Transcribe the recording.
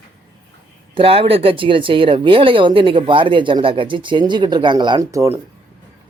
திராவிட கட்சிகளை செய்கிற வேலையை வந்து இன்றைக்கி பாரதிய ஜனதா கட்சி செஞ்சுக்கிட்டு இருக்காங்களான்னு தோணுது.